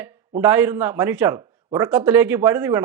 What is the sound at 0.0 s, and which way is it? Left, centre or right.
Speech, centre.